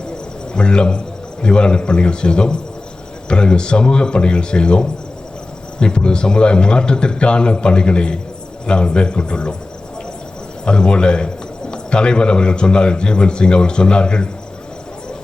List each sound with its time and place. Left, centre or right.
0.5 s a man's voice: left
10.7 s a man's voice: left